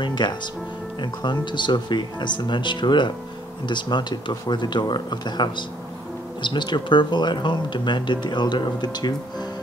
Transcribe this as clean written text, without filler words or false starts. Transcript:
Gasp, and clung to Sophy as the men strode up and dismounted before the door of the house. "Is Mr. Pervil at home?" demanded the elder of the two.